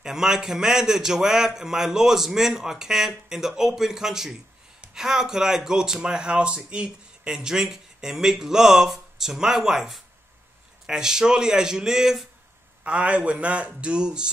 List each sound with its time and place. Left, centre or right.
0.0 s speech: centre
12.8 s speech: right